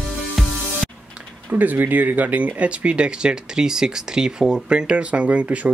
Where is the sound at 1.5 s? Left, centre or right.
Right.